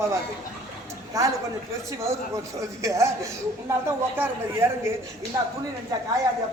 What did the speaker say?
போகாது. காலு கொஞ்சம் பெருசு வகுத்து போச்சு. உன்னால் தான் உட்காரு மாதிரி இறங்கு. என்ன துணி நினைச்சா காயாது.